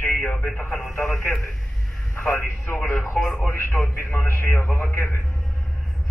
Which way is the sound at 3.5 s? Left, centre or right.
Left.